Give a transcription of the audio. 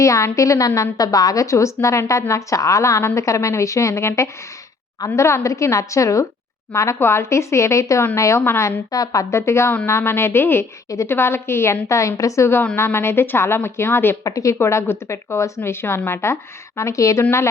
ఈ ఆంటీలు నన్ను అంత బాగా చూస్తున్నారంటే అది నాకు చాలా ఆనందకరమైన విషయం. ఎందుకంటే అందరూ అందరికీ నచ్చరు. మన క్వాలిటీస్ ఏవైతే ఉన్నాయో, మనం ఎంత పద్ధతిగా ఉన్నామనేది ఎదుటి వాళ్ళకి ఎంత ఇంప్రెసివ్గా ఉన్నామనేది చాలా ముఖ్యం. అది ఎప్పటికీ కూడా గుర్తుపెట్టుకోవాల్సిన విషయం అనమాట. మనకి ఏదున్నా.